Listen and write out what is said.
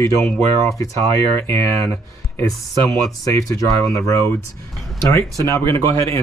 You don't wear off your tire and it's somewhat safe to drive on the roads. All right, so now we're gonna go ahead and